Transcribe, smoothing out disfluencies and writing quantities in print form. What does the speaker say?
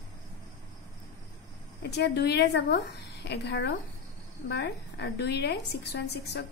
এতিয়া দুইৰে যাব 11 বাৰ আৰু দুইৰে 616ক।